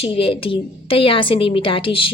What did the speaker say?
ရှိတဲ့ဒီ100စင်တီမီတာထိရှိ။